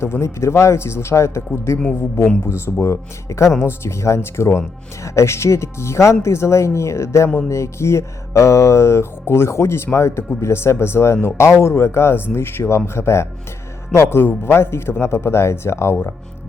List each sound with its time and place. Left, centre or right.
0.0 s speech: left
2.5 s speech: left